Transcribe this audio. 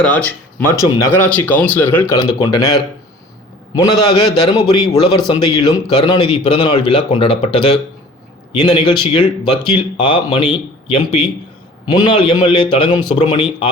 ராஜ் மற்றும் நகராட்சி கவுன்சிலர்கள் கலந்து கொண்டனர். முன்னதாக தருமபுரி உழவர் சந்தையிலும் கருணாநிதி பிறந்தநாள் விழா கொண்டாடப்பட்டது. இந்த நிகழ்ச்சியில் வக்கீல் ஆ. மணி MP, முன்னாள் எம்எல்ஏ தடங்கம் சுப்பிரமணி.